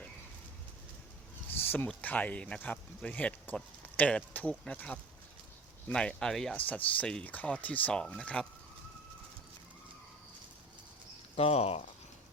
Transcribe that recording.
สมุทัยนะครับ หรือเหตุกดเกิดทุกข์นะครับ ในอริยสัจสี่ข้อที่2นะครับ ก็